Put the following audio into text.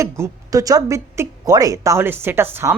গুপ্তচর বৃত্তি করে তাহলে সেটা।